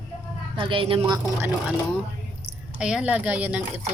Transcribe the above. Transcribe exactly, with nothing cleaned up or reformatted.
Lagay ng mga kung ano-ano. Ayan, lagayan ng ito.